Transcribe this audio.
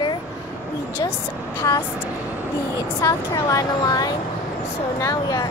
We just passed the South Carolina line, so now we are